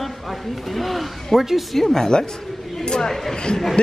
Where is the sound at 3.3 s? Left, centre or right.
Left.